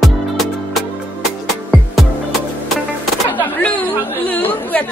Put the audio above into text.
Blue, blue. We are